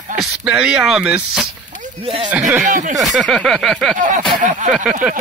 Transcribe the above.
Expelliarmus!